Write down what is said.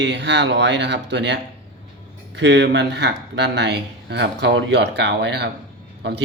500นะครับ ตัวเนี้ย คือมันหักด้านในนะครับเขาหยอดกาวไว้นะครับความ